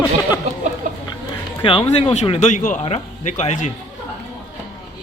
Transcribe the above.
그냥 아무 생각 없이 올려. 너 이거 알아? 내 거 알지?